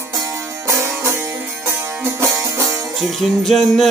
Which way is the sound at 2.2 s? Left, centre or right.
Right.